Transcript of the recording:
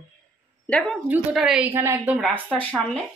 দেখো জুতোটার এইখানে একদম রাস্তার সামনে।